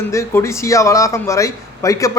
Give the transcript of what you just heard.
கொடிசியா வளாகம் வரை வைக்கப்பட்ட.